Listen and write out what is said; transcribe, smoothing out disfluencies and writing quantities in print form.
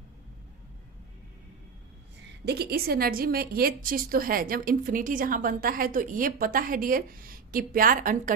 देखिए इस एनर्जी में ये चीज तो है, जब इन्फिनिटी जहां बनता है तो ये पता है डियर कि प्यार